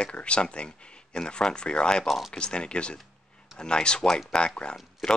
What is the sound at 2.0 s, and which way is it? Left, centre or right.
Speech, centre.